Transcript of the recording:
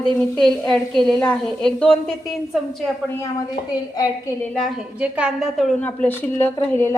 मी तेल ॲड केलेलं आहे. एक 2 ते 3 चमचे आपण यामध्ये तेल ॲड केलेलं आहे. जे कांदा तळून आपलं शिल्लक राहिलेलं.